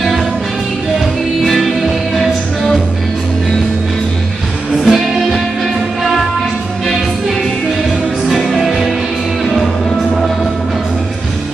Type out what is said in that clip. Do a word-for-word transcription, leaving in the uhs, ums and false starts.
That they gave me a trophy. Same as a badge that makes me feel so very old.